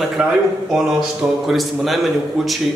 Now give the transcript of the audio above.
Na kraju, ono što koristimo najmanje u kući.